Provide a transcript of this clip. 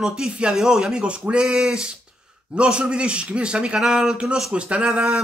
Noticia de hoy, amigos culés. No os olvidéis suscribirse a mi canal, que no os cuesta nada.